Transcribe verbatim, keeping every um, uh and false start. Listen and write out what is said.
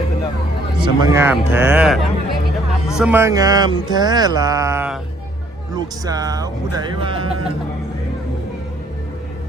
สมงามแท้ สมงามแท้ลา ลูกสาวผู้ใดว่า